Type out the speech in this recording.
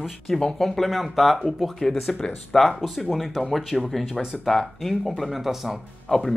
Que vão complementar o porquê desse preço, tá? O segundo, então, motivo que a gente vai citar em complementação ao primeiro.